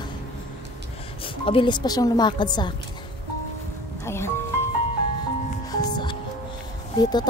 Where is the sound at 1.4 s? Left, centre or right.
Left.